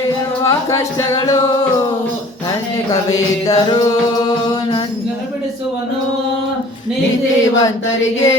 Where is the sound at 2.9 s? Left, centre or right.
Centre.